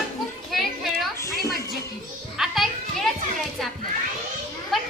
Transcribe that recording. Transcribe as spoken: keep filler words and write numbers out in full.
खूप खेळ खेळलो आणि मज्जा केली. आता एक खेळच खेळायचा आपल्याला, पण.